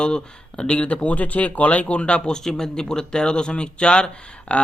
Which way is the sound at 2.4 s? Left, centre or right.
Centre.